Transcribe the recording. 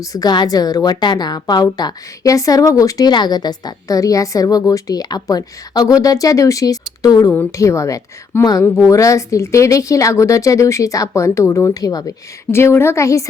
गाजर, वटाणा, पावटा या सर्व गोष्टी लागत असतात. तर या सर्व गोष्टी आपण अगोदरच्या दिवशी तोडून ठेवाव्यात. मग बोरं असतील ते देखील अगोदरच्या दिवशीच आपण तोडून ठेवावे. जेवढं काही.